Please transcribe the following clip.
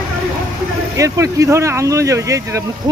এরপর কি ধরনের আন্দোলন যাবে? যে যেটা মুখ্য।